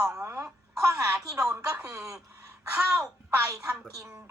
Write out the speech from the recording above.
องข้อหาที่โดนก็คือ เข้าไปทำกิน